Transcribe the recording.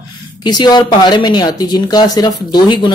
किसी और पहाड़े में नहीं आती, जिनका सिर्फ दो ही गुना।